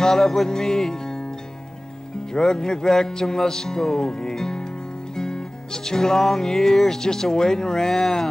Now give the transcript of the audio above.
Caught up with me, drugged me back to Muskogee. It's 2 long years just a waiting around.